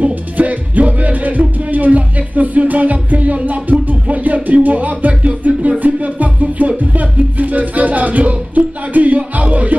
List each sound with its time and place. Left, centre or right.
0.0 s music: right